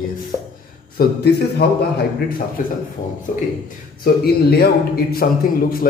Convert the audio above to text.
Yes. So this is how the hybrid substation forms. Okay. So in layout, it something looks like.